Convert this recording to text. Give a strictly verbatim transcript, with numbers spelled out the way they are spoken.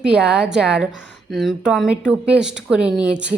পেঁয়াজ আর tomato paste করে নিয়েছি।